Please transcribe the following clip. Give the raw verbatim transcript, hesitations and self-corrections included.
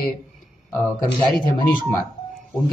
कर्मचारी थे मनीष कुमार, उनके।